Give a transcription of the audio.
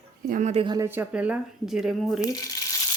यामध्ये घालायची आपल्याला जिरे मोहरी.